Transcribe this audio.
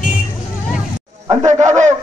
అంతేకాదు.